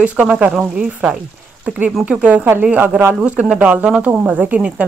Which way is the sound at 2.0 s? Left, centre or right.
Right.